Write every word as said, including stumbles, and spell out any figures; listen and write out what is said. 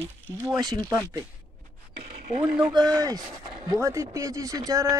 Washing pump पे। Oh no guys, बहुत ही तेजी से जा रहा है।